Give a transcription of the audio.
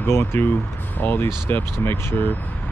Going through all these steps to make sure.